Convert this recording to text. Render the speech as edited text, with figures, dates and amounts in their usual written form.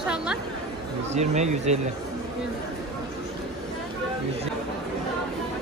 İnşallah. 120, 150. 100.